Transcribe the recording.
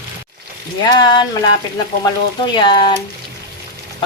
Yan, malapit na po maluto yan.